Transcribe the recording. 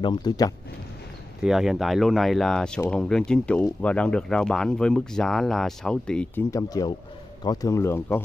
Đông Tứ Trạch. Thì hiện tại lô này là sổ hồng riêng chính chủ và đang được rao bán với mức giá là 6 tỷ 900 triệu, có thương lượng có.